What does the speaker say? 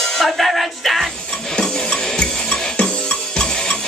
My parents dead!